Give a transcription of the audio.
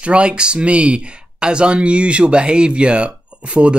Strikes me as unusual behavior for the